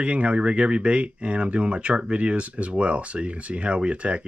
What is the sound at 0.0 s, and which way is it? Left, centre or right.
Speech, right.